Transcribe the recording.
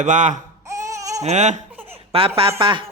บ่ เออ ปะ ปะ ปะ